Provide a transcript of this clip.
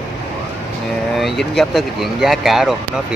Dính dấp tới cái chuyện giá cả rồi nó.